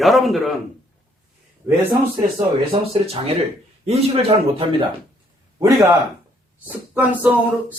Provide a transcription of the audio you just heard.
여러분들은 외상 스트레스와 외상 스트레스 장애를 인식을 잘 못합니다. 우리가 습관성으로